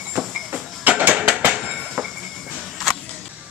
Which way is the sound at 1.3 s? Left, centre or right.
Right.